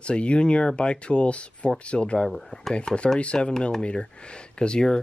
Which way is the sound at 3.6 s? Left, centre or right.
Left.